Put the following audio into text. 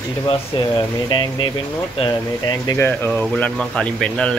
ඊට පස්සේ මේ ටැංක් දෙක පෙන්නුවොත් මේ ටැංක් දෙක ඔයගොල්ලන්ට මං කලින් පෙන්නලා.